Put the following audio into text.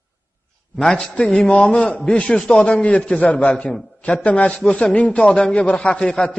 Masjidni imomi 500 ta odamga yetkazar balkim. Katta masjid bo'lsa 1000 ta odamga bir haqiqatni.